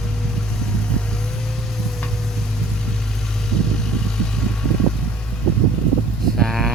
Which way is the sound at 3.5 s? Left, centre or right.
Centre.